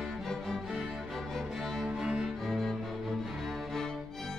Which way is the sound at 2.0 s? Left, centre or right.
Centre.